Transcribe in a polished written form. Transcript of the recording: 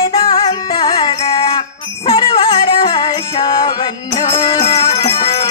ವೇದಾಂತದ ಸರ್ವರಹಸ್ಯವನ್ನು.